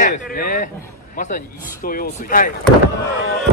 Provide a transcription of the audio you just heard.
ですね。まさにイート用といった。はい。